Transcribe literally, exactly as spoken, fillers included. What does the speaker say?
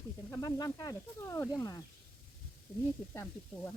ตีกันข้ามบ้านร้านค้าเดี๋ยวก็เลี้ยงมา เป็นยี่สิบสามสิบตัว